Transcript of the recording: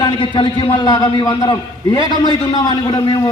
చలిచీమల్లాగా మేమందరం ఏకమైతున్నామని కూడా మేము.